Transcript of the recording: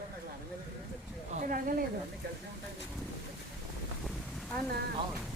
నేను అడగలేదు. అవునా?